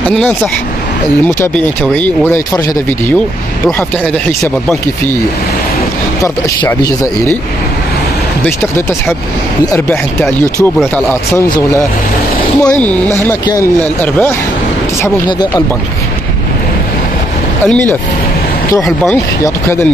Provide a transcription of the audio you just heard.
أنا ننصح المتابعين توعي ولا يتفرج هذا الفيديو، روح افتح هذا حساب البنكي في قرض الشعبي الجزائري باش تقدر تسحب الأرباح نتاع اليوتيوب ولا تاع الادسنس ولا المهم مهما كان الأرباح تسحبهم في هذا البنك. الملف تروح البنك يعطوك هذا.